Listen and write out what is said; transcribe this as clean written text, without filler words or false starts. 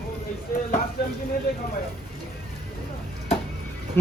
Last time भी नहीं देखा मैं।